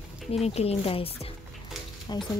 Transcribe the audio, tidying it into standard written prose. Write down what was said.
Miren qué linda esta. Ahí solo.